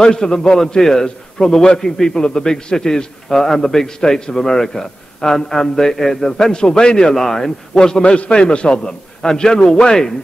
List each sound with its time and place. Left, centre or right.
0.0 s a man's voice: centre
8.0 s a man's voice: left